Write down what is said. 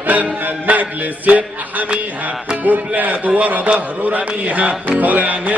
لما المجلس يبقى حاميها وبلاده ورا ظهره رميها، طالع.